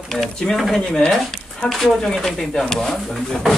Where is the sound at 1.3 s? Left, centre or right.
Centre.